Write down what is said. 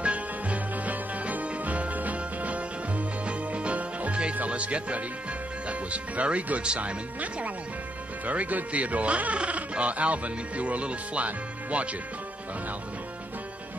Okay, fellas, get ready. That was very good, Simon. Naturally. Very good, Theodore. Alvin, you were a little flat. Watch it, Alvin.